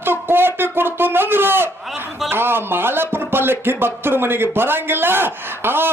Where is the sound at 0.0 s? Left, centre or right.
Right.